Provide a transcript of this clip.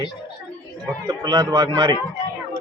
भक्त प्रल्हाद वाघमारे.